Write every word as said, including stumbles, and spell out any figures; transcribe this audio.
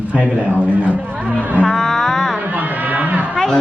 ให้ไปแล้วนะครับ ค่ะ ให้